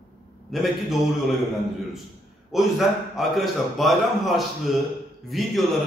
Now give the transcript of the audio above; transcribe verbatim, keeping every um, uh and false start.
Demek ki doğru yola yönlendiriyoruz. O yüzden arkadaşlar bayram harçlığı videoları